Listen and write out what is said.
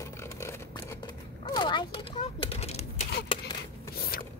Oh, I hear Taffy coming.